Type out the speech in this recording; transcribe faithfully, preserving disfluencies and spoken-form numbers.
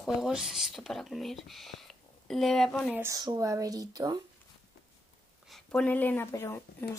Juegos, esto para comer. Le voy a poner su baberito. Pone Elena, pero no.